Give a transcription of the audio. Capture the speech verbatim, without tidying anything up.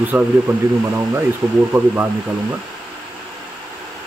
दूसरा video continue बनाऊंगा। इसको बोर्ड को अभी बाहर निकालूंगा।